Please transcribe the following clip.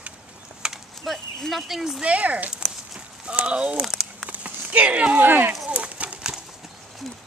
But nothing's there. Oh. Get in there!